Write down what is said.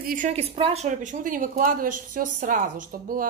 Девчонки спрашивали, почему ты не выкладываешь все сразу, чтобы было